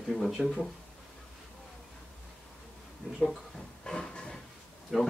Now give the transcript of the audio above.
În centru. Mijloc. Eu.